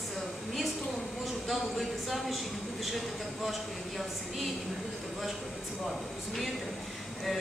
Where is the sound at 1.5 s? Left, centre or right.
Centre.